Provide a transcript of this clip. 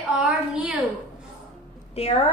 Are new. There.